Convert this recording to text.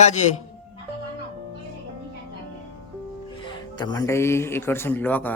अजय. तर मंडळी, इकडसून लॉक.